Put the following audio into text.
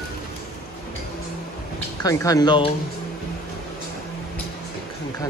看看喽，看看。